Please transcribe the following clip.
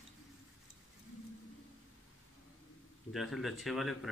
जैसे लच्छे वाले।